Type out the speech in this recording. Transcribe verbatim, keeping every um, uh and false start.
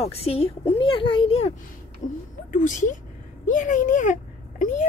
อกสิอุ้ยนี่อะไรเนี่ย ดูสิ นี่อะไรเนี่ยอันนี้